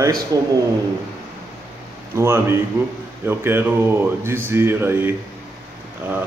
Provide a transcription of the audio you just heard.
Mas como um amigo, eu quero dizer aí a